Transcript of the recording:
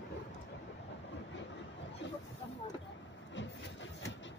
I hope.